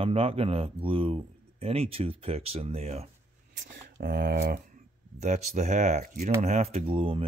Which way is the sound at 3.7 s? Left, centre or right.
Right.